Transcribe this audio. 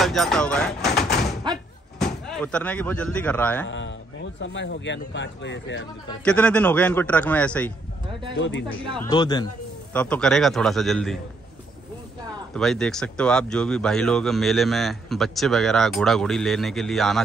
लग जाता होगा है? उतरने की बहुत जल्दी कर रहा है। हाँ, बहुत समय हो गया 5 बजे से आदमी परेशान। कितने दिन हो गए इनको ट्रक में ऐसे ही? 2 दिन हो गए। 2 दिन, तो अब तो करेगा थोड़ा सा जल्दी। तो भाई देख सकते हो आप, जो भी भाई लोग मेले में बच्चे वगैरह घोड़ा घोड़ी लेने के लिए आना।